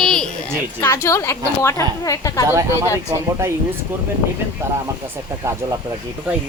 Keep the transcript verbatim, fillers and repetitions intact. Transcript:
জি, জি। কাজল, একদম হ্যাঁ, ওয়াটারপ্রুফ একটা কাজল পেয়ে যারা আমার এই যাচ্ছেন। কম্বোটা ইউজ করবেন, নেবেন, তারা আমার কাছে একটা কাজল আপনারা গিফটটা।